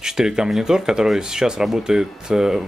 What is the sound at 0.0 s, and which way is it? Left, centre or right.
Speech, centre.